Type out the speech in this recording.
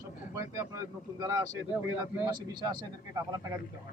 সব কোম্পানিতে আপনার নতুন যারা আসে, এদের থেকে যারা 3 মাসে ভিসা আসে, এদেরকে কাফালার টাকা দিতে হয়।